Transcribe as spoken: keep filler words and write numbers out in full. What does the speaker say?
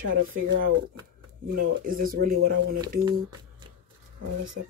Try to figure out, you know, is this really what I want to do? All that stuff.